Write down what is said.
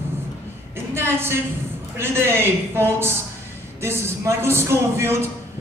And that's it for today, folks. This is Michael Skolfield.